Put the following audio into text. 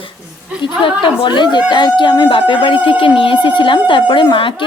কিছু একটা বলে, যেটা আর কি আমি বাপের বাড়ি থেকে নিয়ে এসেছিলাম। তারপরে মাকে।